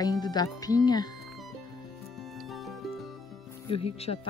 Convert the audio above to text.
Saindo da pinha. E o Rico já tá.